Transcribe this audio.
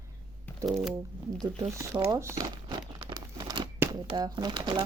তো দুটো সস, এটা এখনও খোলা।